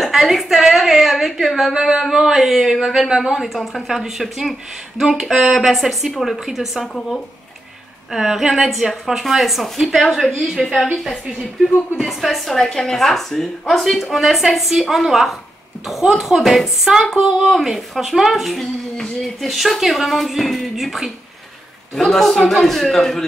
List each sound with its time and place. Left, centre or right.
0.0 s a woman's voice: centre
8.1 s a woman's voice: centre
12.0 s a woman's voice: centre